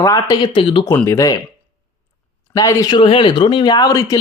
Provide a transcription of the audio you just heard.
ತರಾಟೆಗೆ ತೆಗೆದುಕೊಂಡಿದೆ. ನ್ಯಾಯಾಧೀಶರು ಹೇಳಿದರು, ನೀವು ಯಾವ ರೀತಿಯಲ್ಲಿ